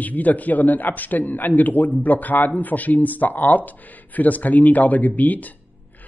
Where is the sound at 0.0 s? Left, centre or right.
Left.